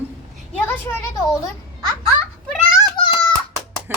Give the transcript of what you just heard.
Ya da şöyle de olur. Aa, bravo!